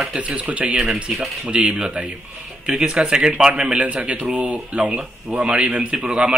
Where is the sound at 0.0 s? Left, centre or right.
Right.